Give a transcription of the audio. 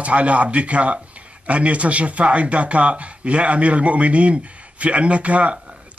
على عبدك أن يتشفع عندك يا أمير المؤمنين في أنك.